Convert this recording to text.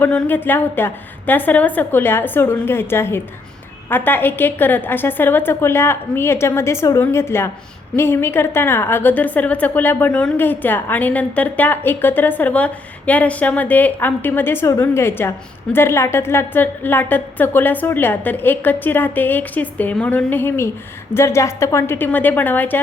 बनवून घेतल्या होत्या त्या सर्व चकोल्या सोडून घ्यायच्या आहेत. आता एक एक करत अशा सर्व चकोल्या मी याच्यामध्ये सोडून घेतल्या. नेहमी करताना अगोदर सर्व चकोल्या बनवून घ्यायच्या आणि नंतर त्या एकत्र सर्व या रश्श्यामध्ये आमटीमध्ये सोडून घ्यायच्या. जर लाटत लाटत लाटत चकोल्या सोडल्या तर एक कच्ची राहते, एक शिजते. म्हणून नेहमी जर जास्त क्वांटिटीमध्ये बनवायच्या.